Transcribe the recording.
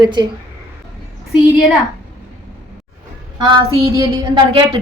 വെച്ചേ. സീരിയലാ? ആ സീരിയല് എന്താണ് കേട്ടിട്ട്?